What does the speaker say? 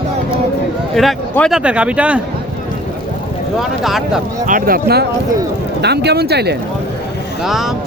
এটা কয় দাঁতের গাবিটা? 8 দাঁত। 8 দাঁত না? দাম কেমন চাইলেন? দাম।